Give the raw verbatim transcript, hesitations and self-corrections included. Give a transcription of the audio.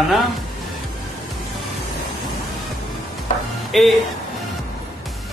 E.